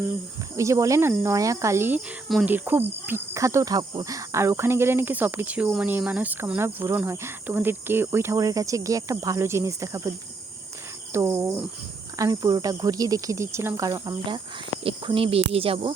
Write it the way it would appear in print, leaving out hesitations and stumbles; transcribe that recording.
ওই যে বলে না নয়াকালী মন্দির, খুব বিখ্যাত ঠাকুর। আর ওখানে গেলে নাকি সব কিছু মানে মনস্কামনা পূরণ হয়। তোমাদেরকে ওই ঠাকুরের কাছে গিয়ে একটা ভালো জিনিস দেখাবো। তো আমি পুরোটা ঘুরিয়ে দেখিয়ে দিচ্ছিলাম, কারণ আমরা এক্ষুনি বেরিয়ে যাব।